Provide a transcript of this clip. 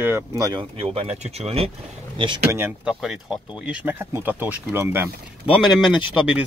Nagyon jó benne csücsülni, és könnyen takarítható is, meg hát mutatós különben. Van benne menetstabilizátor.